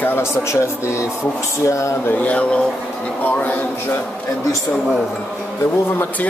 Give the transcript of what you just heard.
Colors such as the fuchsia, the yellow, the orange, and this woven. The woven material.